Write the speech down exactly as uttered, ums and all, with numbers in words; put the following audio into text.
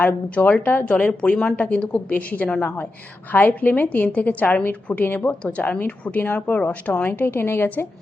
আর জলটা, জলের পরিমাণটা কিন্তু খুব বেশি যেন না হয়। হাই ফ্লেমে তিন থেকে চার মিনিট ফুটিয়ে নেব। তো চার মিনিট ফুটিয়ে নেওয়ার পর রসটা অনেকটাই টেনে গেছে।